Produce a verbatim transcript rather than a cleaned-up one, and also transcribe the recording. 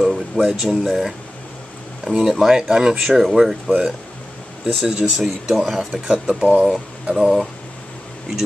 It would wedge in there. I mean, it might, I'm sure it worked, but this is just so you don't have to cut the ball at all. You just